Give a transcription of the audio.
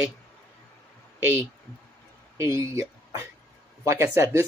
Like I said, this